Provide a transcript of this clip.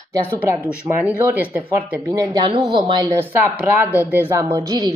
Deasupra dușmanilor este foarte bine de a nu vă mai lăsa pradă dezamăgirilor.